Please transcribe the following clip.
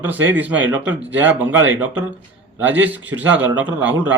Syed Ismail, doctor Jaya Bangale, doctor Rajesh Kshirsagar, doctor Rahul.